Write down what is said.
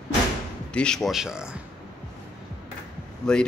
Dishwasher. Lead.